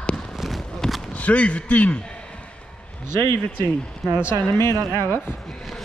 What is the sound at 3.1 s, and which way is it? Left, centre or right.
Speech, left.